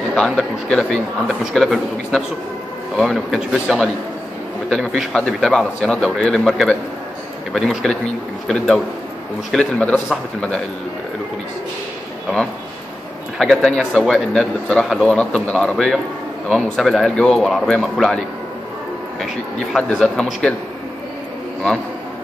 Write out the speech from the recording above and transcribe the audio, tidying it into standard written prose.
انت عندك مشكلة فين؟ عندك مشكلة في الاتوبيس نفسه، تمام، ان ما كانش فيه صيانة ليه، وبالتالي ما فيش حد بيتابع على الصيانة الدورية للمركبات. يبقى دي مشكلة مين؟ دي مشكلة الدولة ومشكلة المدرسة صاحبه الاتوبيس، تمام. الحاجة الثانية السواق الندل بصراحة اللي هو نط من العربية، تمام، وساب العيال جوه والعربية مقفولة عليهم، ماشي، دي في حد ذاتها مشكلة، تمام.